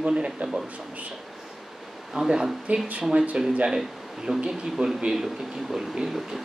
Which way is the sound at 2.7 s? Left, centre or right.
Right.